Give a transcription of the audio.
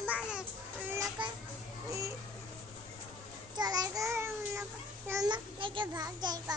उन लोग को चलाएगा, उन लोग लेके भाग जाएगा।